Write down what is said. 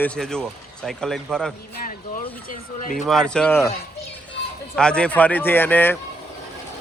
છે, જુઓ, સાયકલ લઈને ફરે. બીમાર છે. આજે ફરીથી એને.